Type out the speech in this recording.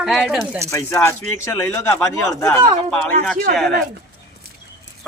હેડો તને. પૈસા હાચવી એક છે, લઈ લો ગાભાજી અડધા, નકર પાળી નાખશે યાર.